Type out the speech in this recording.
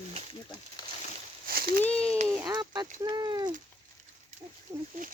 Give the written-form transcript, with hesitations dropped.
Ano pa? Yay! Apat na. Apat na.